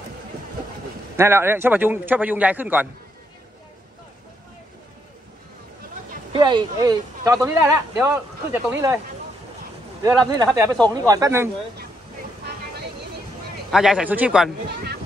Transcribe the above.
นั่นแหละช่วยพยุงยายขึ้นก่อน พี่ไอ้จอดตรงนี้ได้แล้วเดี๋ยวขึ้นจากตรงนี้เลย เรือลำนี้แหละครับแต่ไปส่งนี่ก่อนแป๊บนึง ยายใส่ชูชีพก่อน